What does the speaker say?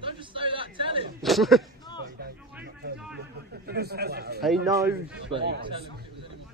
Don't just say that, tell him. He knows, mate.